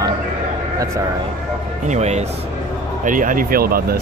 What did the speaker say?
That's all right. Anyways, how do you feel about this?